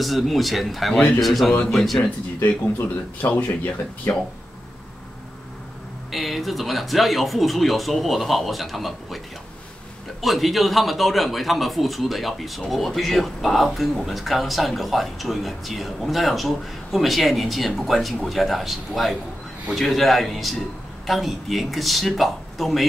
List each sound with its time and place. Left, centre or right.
0.0 s speech: centre
3.2 s speech: left
6.1 s speech: centre
10.2 s speech: centre